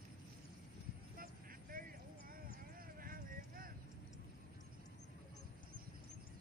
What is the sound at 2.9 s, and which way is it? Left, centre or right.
Clip-clop, right.